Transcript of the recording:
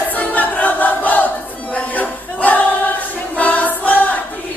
Брала воду цимбаря, ох, масла.